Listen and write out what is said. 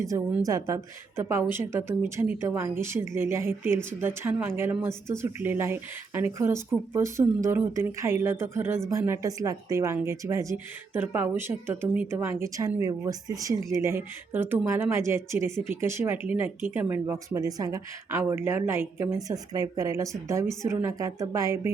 शिजवून जातात. तर पाहू शकता तुम्ही, छान इथं वांगे शिजलेले आहे. तेलसुद्धा छान वांग्याला मस्त सुटलेलं आहे आणि खरंच खूपच सुंदर होते आणि खायला तर खरंच भन्नाटच लागते वांग्याची भाजी. तर पाहू शकता तुम्ही, इथं वांगे छान व्यवस्थित शिजलेले आहे. तर तुम्हाला माझी आजची रेसिपी कशी वाटली नक्की कमेंट बॉक्समध्ये सांगा. आवडल्यावर like, comment, subscribe करायलासुद्धा विसरू नका. तर बाय.